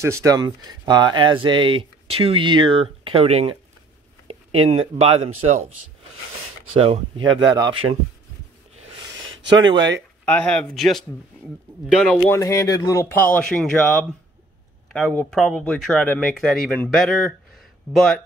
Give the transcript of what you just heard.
System as a 2-year coating in by themselves. So you have that option. So anyway, I have just done a one-handed little polishing job. I will probably try to make that even better, but